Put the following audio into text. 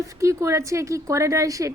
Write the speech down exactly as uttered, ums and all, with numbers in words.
কি করেছে কি করে নাই সে।